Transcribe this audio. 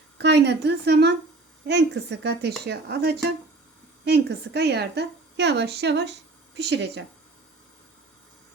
Kaynadığı zaman en kısık ateşe alacağım. En kısık ayarda yavaş yavaş pişireceğim.